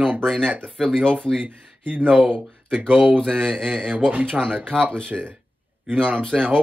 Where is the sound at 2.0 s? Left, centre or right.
Right.